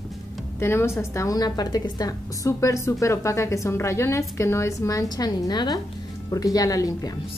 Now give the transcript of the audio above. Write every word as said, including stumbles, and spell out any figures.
Tenemos hasta una parte que está súper, súper opaca, que son rayones, que no es mancha ni nada, porque ya la limpiamos.